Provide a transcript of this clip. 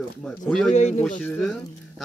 뭐 고여 있는 곳이든.